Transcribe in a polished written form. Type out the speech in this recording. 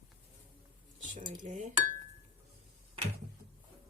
Şöyle.